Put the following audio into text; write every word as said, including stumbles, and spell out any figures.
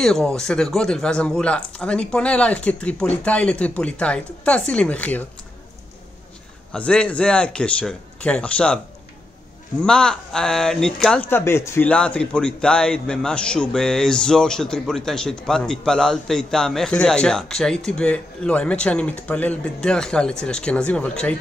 או סדר גודל, ואז אמרו לה, אבל אני פונה אלייך כטריפוליטאי לטריפוליטאית, תעשי לי מחיר. אז זה, זה הקשר. כן. עכשיו, מה, נתקלת בתפילה טריפוליטאית במשהו, באזור של טריפוליטאי שהתפללת איתם, איך זה היה? כשהייתי ב... לא, האמת שאני מתפלל בדרך כלל אצל אשכנזים, אבל כשהייתי...